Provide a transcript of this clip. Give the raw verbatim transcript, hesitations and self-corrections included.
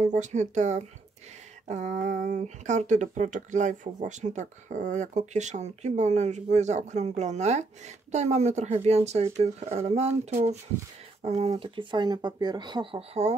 Właśnie te e, karty do Project Life'u właśnie tak e, jako kieszonki, bo one już były zaokrąglone. Tutaj mamy trochę więcej tych elementów. Mamy taki fajny papier ho, ho, ho.